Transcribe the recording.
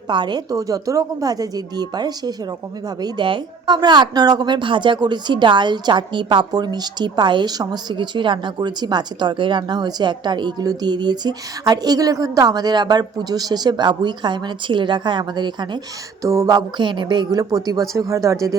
পারে। তো যত রকম ভাজা যে দিয়ে পারে সে সেরকমইভাবেই দেয়। আমরা 8-9 রকমের ভাজা করেছি, ডাল, চাটনি, পাঁপড়, মিষ্টি, পায়েস সমস্ত কিছুই রান্না করেছি। মাছের তরকারি রান্না হয়েছে একটা, আর এগুলো দিয়ে দিয়েছি। আর এগুলো কিন্তু আমাদের আবার পুজোর শেষে বাবুই খায়, মানে ছেলেরা খায় আমাদের এখানে। তো বাবু খেয়ে নেবে এগুলো। প্রতি বছর ঘর দরজা দিয়ে।